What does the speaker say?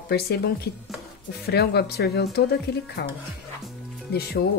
Percebam que o frango absorveu todo aquele caldo. Deixou